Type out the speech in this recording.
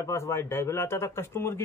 पास white डाइबल आता था customer की।